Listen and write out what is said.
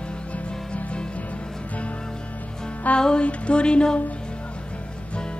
青い鳥の。